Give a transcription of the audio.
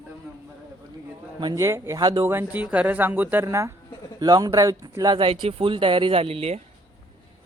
म्हणजे ह्या दोघांची खरं सांगू तर ना, लॉंग ड्राईव्हला जायची फुल तयारी झालेली आहे.